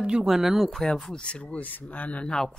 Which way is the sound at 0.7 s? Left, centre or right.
Centre.